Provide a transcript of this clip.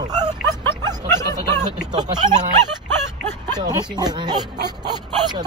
ちょっとおかしいんじゃない。ちょっとおかしいんじゃない。